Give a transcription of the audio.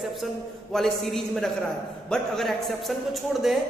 Exception वाले series में रख रहा है। बट अगर एक्सेप्शन को छोड़ दें।